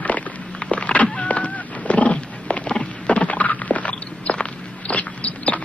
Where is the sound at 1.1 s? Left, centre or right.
Left.